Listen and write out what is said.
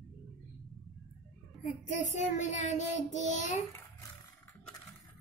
अच्छे से मिलाने दिए।